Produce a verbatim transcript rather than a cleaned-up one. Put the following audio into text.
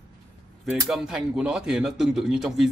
Về cái âm thanh của nó thì nó tương tự như trong video.